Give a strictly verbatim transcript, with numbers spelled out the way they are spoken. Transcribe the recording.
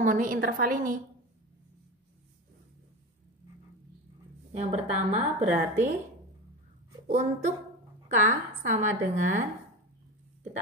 Memenuhi interval ini. Yang pertama berarti untuk K sama dengan, kita